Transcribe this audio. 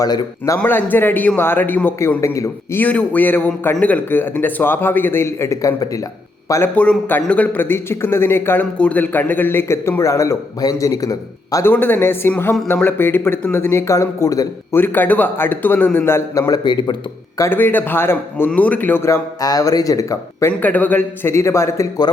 വളരും. നമ്മൾ 5.5 അടിയും 6 അടിയും ഒക്കെ ഉണ്ടെങ്കിലും ഈ ഒരു ഉയരവും കണ്ണുകൾക്ക് അതിന്റെ സ്വാഭാവികതയിൽ എടുക്കാൻ പറ്റില്ല. പലപ്പോഴും കണ്ണുകൾ പ്രതീക്ഷിക്കുന്നതിനേക്കാളും കൂടുതൽ കണ്ണുകളിലേക്ക് എത്തുമ്പോഴാണല്ലോ ഭയം ജനിക്കുന്നത്. അതുകൊണ്ട് തന്നെ സിംഹം നമ്മളെ പേടിപ്പെടുത്തുന്നതിനേക്കാളും കൂടുതൽ ഒരു കടുവ അടുത്തു വന്ന് നിന്നാൽ നമ്മളെ പേടിപ്പെടുത്തും. കടുവയുടെ ഭാരം 300 കിലോഗ്രാം ആവറേജ് എടുക്കാം. പെൺകടുവകൾ ശരീരഭാരത്തിൽ.